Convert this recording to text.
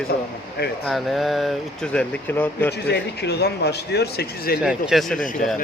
Evet. Yani 350 kilo, 400 350 kilodan başlıyor, 850 Şey, kesilince 900 kilo. yani.